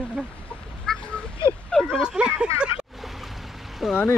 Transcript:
Ano?